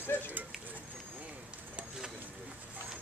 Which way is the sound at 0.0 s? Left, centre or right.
Left.